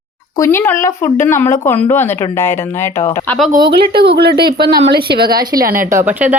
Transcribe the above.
കുഞ്ഞിനുള്ള food നമ്മൾ കൊണ്ടുവന്നിട്ടുണ്ടായിരുന്നു കേട്ടോ. അപ്പോൾ ഗൂഗിളിട്ട് ഇപ്പം നമ്മൾ ശിവകാശിലാണ് കേട്ടോ. പക്ഷേ.